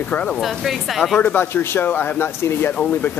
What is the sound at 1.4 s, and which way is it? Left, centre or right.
Speech, left.